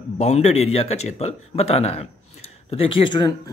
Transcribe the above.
Bounded area का क्षेत्रफल बताना है। तो देखिए स्टूडेंट,